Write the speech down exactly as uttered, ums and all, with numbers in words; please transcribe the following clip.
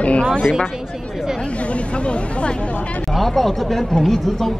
嗯，行吧。行行，谢谢你。换一个。拿到这边统一集中。